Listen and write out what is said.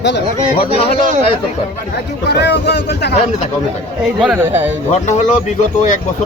ঘটনা হলো, এই চুপ কর, চুপ কর। এমনি থাকো, এমনি থাকো। ঘটনা হলো বিগত এক বছর।